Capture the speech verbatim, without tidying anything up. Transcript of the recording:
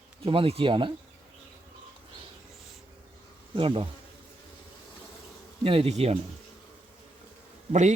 ചുമ്മാ നിൽക്കുകയാണ്. ഇത് കണ്ടോ, ഇങ്ങനെ ഇരിക്കുകയാണ്. അപ്പോൾ ഈ.